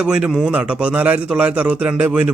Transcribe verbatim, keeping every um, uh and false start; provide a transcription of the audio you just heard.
Point മൂന്നാട്ടോ, പതിനാലായിരത്തി തൊള്ളായിരത്തി അറുപത്തി രണ്ട് പോയിന്റ്.